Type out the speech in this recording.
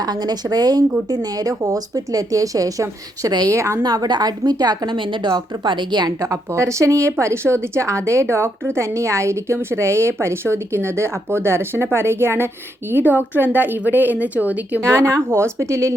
അങ്ങനെ ശ്രേയയും കൂട്ടി നേരെ ഹോസ്പിറ്റലിലെത്തിയ ശേഷം ശ്രേയയെ അന്ന് അവിടെ അഡ്മിറ്റ് ആക്കണമെന്ന് ഡോക്ടർ പറയുകയാണ് കേട്ടോ. അപ്പോൾ ദർശനയെ പരിശോധിച്ച അതേ ഡോക്ടർ തന്നെയായിരിക്കും ശ്രേയയെ പരിശോധിക്കുന്നത്. അപ്പോൾ ദർശന പറയുകയാണ്, ഈ ഡോക്ടർ എന്താ ഇവിടെ എന്ന് ചോദിക്കും. ഞാൻ ആ ഹോസ്പിറ്റലിൽ